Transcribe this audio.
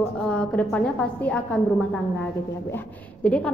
Kedepannya pasti akan berumah tangga gitu ya Bu ya. Jadi.